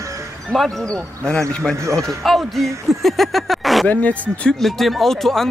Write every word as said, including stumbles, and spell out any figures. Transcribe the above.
Marlboro. Nein, nein, ich meine das Auto. Audi. Wenn jetzt ein Typ mit dem Auto